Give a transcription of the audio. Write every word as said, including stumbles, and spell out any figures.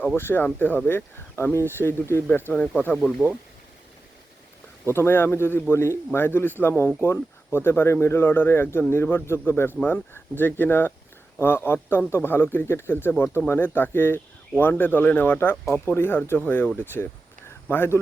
অবশ্যই আনতে হবে। আমি সেই দুটি ব্যাটসম্যানের কথা বলবো। প্রথমে আমি যদি বলি, মাহিদুল ইসলাম অঙ্কন হতে পারে মিডল অর্ডারে একজন নির্ভরযোগ্য ব্যাটসম্যান, যে কিনা অত্যন্ত ভালো ক্রিকেট খেলছে বর্তমানে। তাকে ওয়ানডে দলে নেওয়াটা অপরিহার্য হয়ে উঠেছে। মাহিদুল।